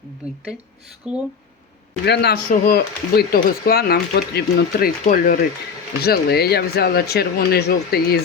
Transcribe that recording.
Бите скло. Для нашого битого скла нам потрібно три кольори желе. Я взяла червоний, жовтий і